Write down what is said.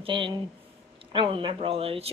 Then I don't remember all those.